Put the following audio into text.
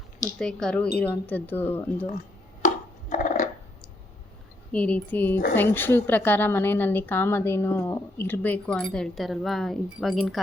ಮತ್ತು ಕರು ಇರುವಂಥದ್ದು ಒಂದು. ಈ ರೀತಿ ಫೆಂಗ್ ಶುಯಿ ಪ್ರಕಾರ ಮನೆಯಲ್ಲಿ ಕಾಮಧೇನು ಇರಬೇಕು ಅಂತ ಹೇಳ್ತಾರಲ್ವ ಇವಾಗಿನ.